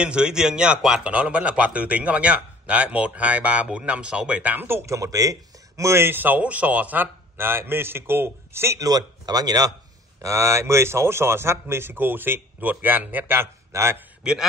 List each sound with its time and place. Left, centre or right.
0.0 s a man's voice: centre
4.6 s a man's voice: right
4.9 s speech: right
5.9 s a man's voice: right
7.3 s a man's voice: right
8.7 s speech: right
10.2 s speech: right
13.7 s a man's voice: right